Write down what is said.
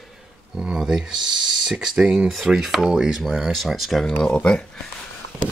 Oh, the 16 340s, my eyesight's going a little bit.